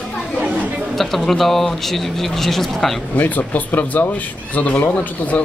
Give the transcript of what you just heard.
Tak to wyglądało w dzisiejszym spotkaniu. No i co, posprawdzałeś? Zadowolony, czy to